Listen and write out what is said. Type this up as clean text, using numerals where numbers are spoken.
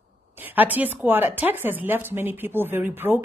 At Squad, tax has left many people very broke.